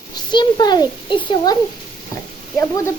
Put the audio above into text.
Всім привіт! І сьогодні я буду